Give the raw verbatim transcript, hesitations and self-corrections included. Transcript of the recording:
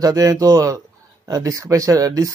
चाहते हैं तो disc pressure disc.